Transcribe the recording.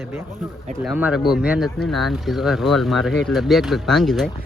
બે. એટલે અમારે બહુ મહેનત નહીં ને, આનથી રોલ મારે છે એટલે બેગ બેગ ભાંગી જાય.